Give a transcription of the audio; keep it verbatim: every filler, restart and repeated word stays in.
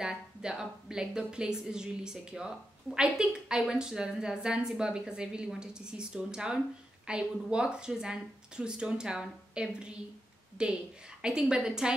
That the uh, like the place is really secure. I think I went to Zanzibar because I really wanted to see Stone Town. I would walk through Zan- through Stone Town every day. I think by the time